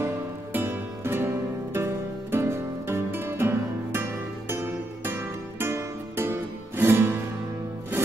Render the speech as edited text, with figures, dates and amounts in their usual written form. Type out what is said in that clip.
(no speech)